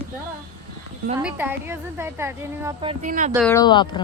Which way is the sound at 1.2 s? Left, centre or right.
Centre.